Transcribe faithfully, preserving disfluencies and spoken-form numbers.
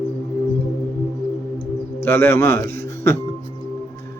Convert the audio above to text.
তাহলে আমার।